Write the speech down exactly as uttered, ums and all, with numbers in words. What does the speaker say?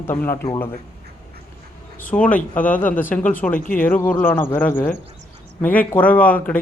தமிழ்நாட்டில் உள்ளது. சூளை, அதாவது அந்த செங்கல் சூளைக்கு எரிபொருளான விறகு மிக குறைவாக கிடை.